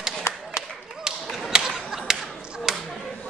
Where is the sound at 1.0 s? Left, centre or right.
Centre.